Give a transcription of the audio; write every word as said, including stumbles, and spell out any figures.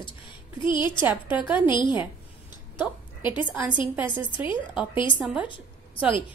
क्योंकि ये चैप्टर का नहीं है। तो it is Unseen Passage three, page number, sorry.